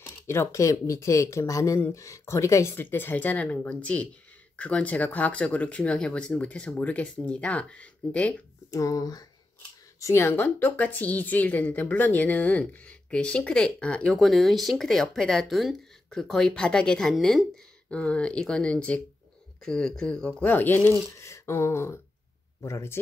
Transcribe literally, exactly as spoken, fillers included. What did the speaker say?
이렇게 밑에 이렇게 많은 거리가 있을 때 잘 자라는 건지 그건 제가 과학적으로 규명해 보지는 못해서 모르겠습니다. 근데 어, 중요한 건 똑같이 이 주일 됐는데, 물론 얘는 그 싱크대, 아, 요거는 싱크대 옆에다 둔 그 거의 바닥에 닿는, 어, 이거는 이제 그, 그거고요. 얘는, 어, 뭐라 그러지?